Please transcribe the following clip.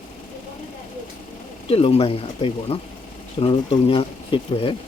တစ်လုံးပိုင်းကအပိတ်ပေါ့နော်ကျွန်တော်တို့3ညဖြစ်တွဲ။